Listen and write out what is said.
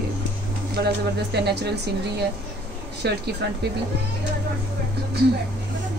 बड़ा ज़बरदस्त है, नेचुरल सीनरी है शर्ट की फ्रंट पे भी।